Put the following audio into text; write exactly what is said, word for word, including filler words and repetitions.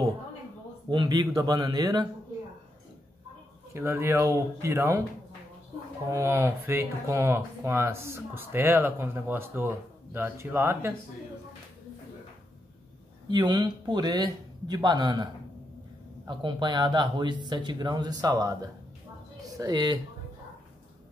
O umbigo da bananeira. Aquilo ali é o pirão, com, feito com, com as costelas, com os negócios do, da tilápia. E um purê de banana, acompanhado de arroz de sete grãos e salada. Isso aí.